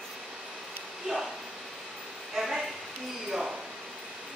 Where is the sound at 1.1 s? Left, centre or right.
Centre.